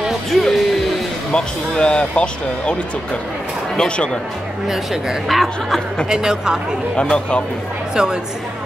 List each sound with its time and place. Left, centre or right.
0.3 s music: centre
1.3 s speech: centre
4.6 s speech: centre
6.0 s speech: centre
7.0 s speech: centre
7.9 s a woman's voice: centre